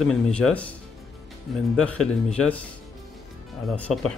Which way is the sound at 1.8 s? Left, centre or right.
Centre.